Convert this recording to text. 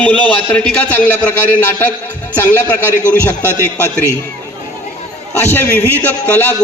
मुलं वात्रटिका चांगल्या प्रकारे, नाटक चांगल्या प्रकारे करू शकतात एकपात्री. अशा विविध कला.